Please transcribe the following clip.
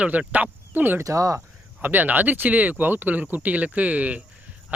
டப்புன்னு கடிச்சா அப்படியே அந்த அதிர்ச்சியிலே வகுத்துக்குள்ள இருக்கிற குட்டிகளுக்கு.